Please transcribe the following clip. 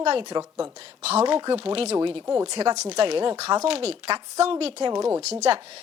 생각이 들었던 바로 그 보리지 오일이고, 제가 진짜 얘는 가성비, 갓성비템으로 진짜.